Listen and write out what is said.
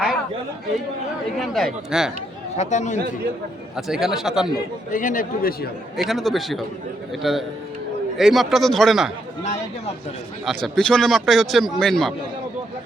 এইখানটায়। হ্যাঁ। 57 ইঞ্চি। আচ্ছা, এখানে 57। এখানে একটু বেশি হবে। এখানে তো বেশি হবে। এটা এই মাপটা তো ধরে না। না, এটা মাপ ধরে। আচ্ছা, পিছনের মাপটাই হচ্ছে মেইন মাপ।